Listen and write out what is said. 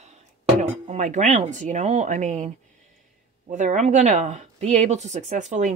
you know, on my grounds, you know. I mean, whether I'm gonna be able to successfully